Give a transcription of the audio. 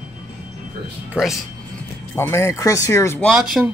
Chris. My man Chris here is watching.